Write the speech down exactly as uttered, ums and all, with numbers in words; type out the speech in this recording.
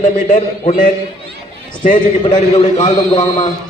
Metre உடனே ஸ்டேஜுக்கு பின்னாடி இருக்கக்கூடிய கால் ரூமுக்கு வாங்கம்மா.